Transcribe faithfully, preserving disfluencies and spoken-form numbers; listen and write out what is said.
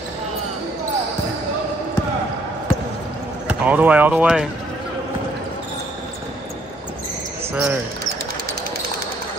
All the way, all the way. Sir.